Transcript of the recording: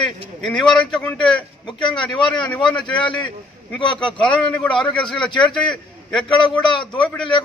ఈ నివారించకుంటే ముఖ్యంగా నివారణ చేయాలి. ఇంకొక కరోనాని కూడా ఆరోగ్యశ్రీలో చేర్చి ఎక్కడ కూడా దోపిడీ లేకుండా.